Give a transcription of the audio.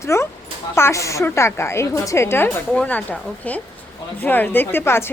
500 টাকা। এই হচ্ছে এটার ওড়নাটা। ওকে, দেখতে পাচ্ছেন।